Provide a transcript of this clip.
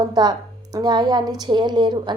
కొంత న్యాయాన్ని చేయలేరు అని.